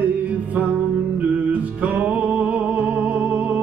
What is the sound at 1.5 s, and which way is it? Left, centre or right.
Music, right.